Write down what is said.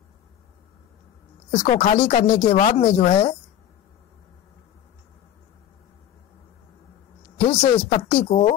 इसको खाली करने के बाद में जो है फिर से इस पत्ती को